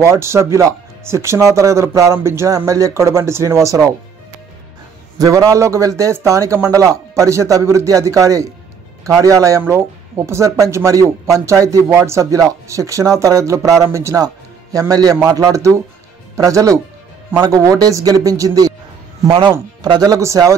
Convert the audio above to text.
Ward సభ్యుల శిక్షణా తరగతులు ప్రారంభించిన ఎమ్మెల్యే కడుబండి శ్రీనివాసరావు. వివరాల్లోకి వెళ్తే స్థానిక మండల పరిషత్ అభివృద్ధి అధికారి కార్యాలయంలో ఉప సర్పంచ్ మరియు పంచాయతీ వార్డు సభ్యుల శిక్షణా తరగతులు ప్రారంభించిన ఎమ్మెల్యే మాట్లాడుతూ, ప్రజలు మనకు ఓటేసి గెలిపించింది, మనం ప్రజలకు సేవ.